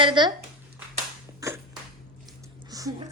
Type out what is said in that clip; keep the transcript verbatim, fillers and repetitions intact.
അരുത്.